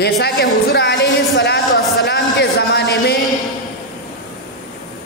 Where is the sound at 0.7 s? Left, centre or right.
Left.